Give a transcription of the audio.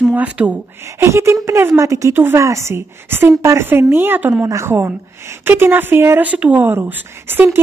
Αυτού έχει την πνευματική του βάση στην παρθενία των μοναχών και την αφιέρωση του όρους στην